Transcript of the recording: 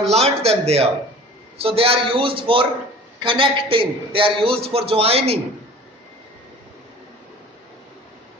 Learned them there. So they are used for connecting, they are used for joining.